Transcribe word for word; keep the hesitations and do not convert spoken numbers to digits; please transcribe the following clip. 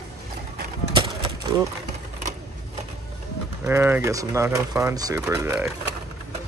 Oop. Yeah, I guess I'm not gonna find a super today.